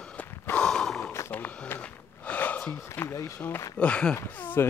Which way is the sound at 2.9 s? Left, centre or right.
Left.